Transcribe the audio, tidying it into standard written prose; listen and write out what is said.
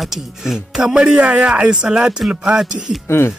Kamar yaya ai salatul fatihi?